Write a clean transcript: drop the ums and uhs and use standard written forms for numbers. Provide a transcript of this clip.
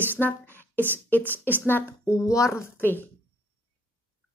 It's not worthy.